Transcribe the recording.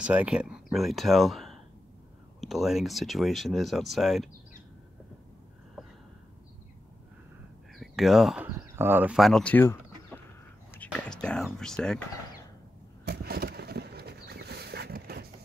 So I can't really tell what the lighting situation is outside. There we go. The final two. Put you guys down for a sec.